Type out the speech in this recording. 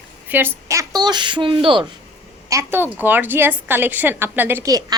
Fierce, এত সুন্দর, এত গর্জিয়াস কালেকশন আপনাদেরকে।